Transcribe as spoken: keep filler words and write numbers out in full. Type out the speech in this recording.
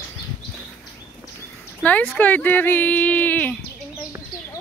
Nice kay diri.